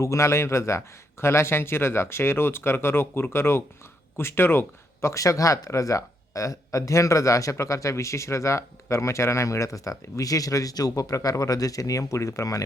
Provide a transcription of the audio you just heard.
रुग्णालयीन रजा, खलाशांची रजा, क्षयरोग, कर्करोग, कुष्ठरोग, पक्षघात रजा, अध्ययन रजा अशा प्रकारच्या विशेष रजा कर्मचाऱ्यांना मिळत असतात. विशेष रजेचे उपप्रकार व रजेचे नियम पुढीलप्रमाणे.